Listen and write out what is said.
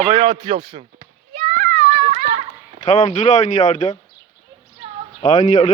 Havaya atıyorsun. Tamam, dur aynı yerde. Aynı yerde.